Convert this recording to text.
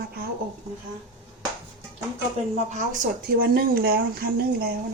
มะพร้าวอบนะคะ อันนี้ก็เป็นมะพร้าวสดที่ว่านึ่งแล้วนะคะนึ่งแล้ว